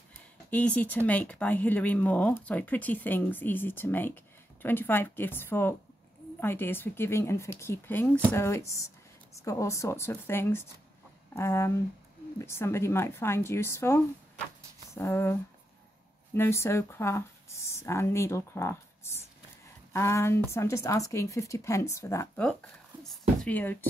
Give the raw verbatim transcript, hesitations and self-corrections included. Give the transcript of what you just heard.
Easy to Make by Hilary Moore. Sorry, Pretty Things Easy to Make. twenty-five gifts for ideas for giving and for keeping. So it's, it's got all sorts of things um, which somebody might find useful. So no-sew crafts and needle crafts. And so I'm just asking fifty pence for that book. It's three oh two.